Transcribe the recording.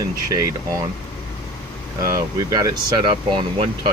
Shade on. We've got it set up on one touch.